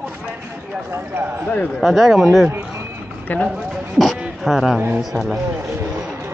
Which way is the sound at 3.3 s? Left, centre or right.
Left.